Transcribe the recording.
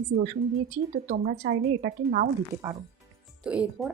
রসুন দিয়েছি, তো তোমরা চাইলে এটাকে নাও দিতে পারো। তো এরপর।